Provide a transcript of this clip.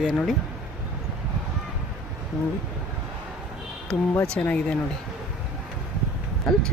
ನೋಡಿ, ತುಂಬ ಚೆನ್ನಾಗಿದೆ ನೋಡಿ. ಅಲ್ಲಿ.